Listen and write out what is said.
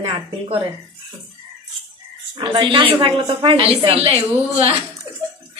Earthing করে। আমরা কাছে থাকলে তো পাই। খালি চিল্লাই ও।